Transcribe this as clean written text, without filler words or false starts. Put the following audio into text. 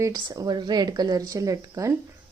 Beads व red कलरचे लटकन.